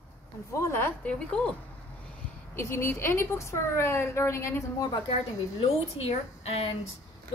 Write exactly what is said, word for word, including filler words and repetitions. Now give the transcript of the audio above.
And voila, there we go. If you need any books for uh, learning anything more about gardening, we've loads here, and.